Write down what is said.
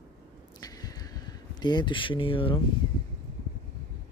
Diye düşünüyorum.